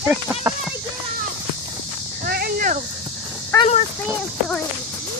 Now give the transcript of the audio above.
I know. I'm with.